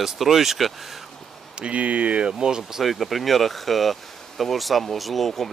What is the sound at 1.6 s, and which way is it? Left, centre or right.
Speech, right.